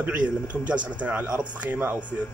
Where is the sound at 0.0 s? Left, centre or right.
Centre.